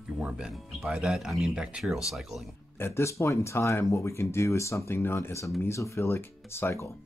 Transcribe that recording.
your worm bin. And by that, I mean bacterial cycling. At this point in time, what we can do is something known as a mesophilic cycle.